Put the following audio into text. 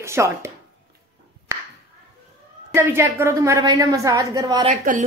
Shot. अभी check करो, तुम्हारे भाई ना मसाज करवा रहा है कल्लू।